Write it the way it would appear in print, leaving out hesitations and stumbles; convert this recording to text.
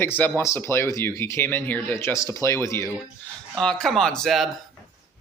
I think Zeb wants to play with you. He came in here just to play with you. Come on, Zeb.